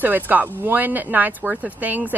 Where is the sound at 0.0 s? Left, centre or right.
Right.